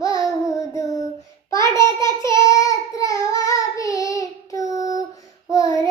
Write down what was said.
ಬಹುದು ಪಡೆದ ಕ್ಷೇತ್ರವ ಬಿಟ್ಟು.